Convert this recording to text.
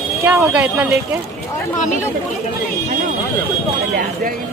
क्या होगा इतना लेके? और मामी लोग बोले।